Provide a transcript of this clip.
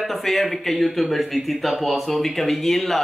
Berätta för er vilka youtubers vi tittar på, alltså vilka vi gillar.